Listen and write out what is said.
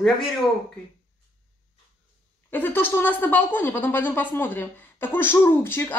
На веревке. Это то, что у нас на балконе, потом пойдем посмотрим. Такой шурупчик.